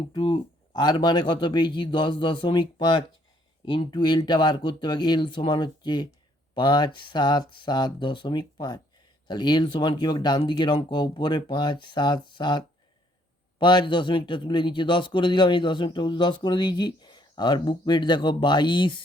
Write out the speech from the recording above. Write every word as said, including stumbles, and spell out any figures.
Into আর মানে কত পেয়েছি? দশ দশমিক পাঁচ ইন্টু এলটা বার করতে হবে। এল সমান হচ্ছে পাঁচ সাত সাত দশমিক পাঁচ। তাহলে এল সমান কী হবে? ডান দিকের অঙ্ক উপরে পাঁচ সাত সাত পাঁচ, দশমিকটা তুলে নিচে দশ করে দিলাম, এই দশমিকটা দশ করে দিয়েছি। আবার বুক পেট দেখো বাইশ।